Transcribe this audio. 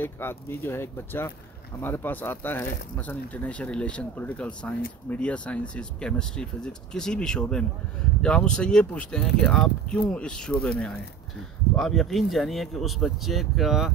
एक आदमी जो है, एक बच्चा हमारे पास आता है, मसलन international relation, political science, media sciences, chemistry, physics, किसी भी शोबे में, जब हम उससे ये पूछते हैं कि आप क्यों इस शोबे में आए, तो आप यकीन जानिए कि उस बच्चे का।